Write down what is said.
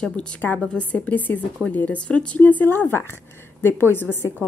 Jabuticaba, você precisa colher as frutinhas e lavar. Depois você coloca.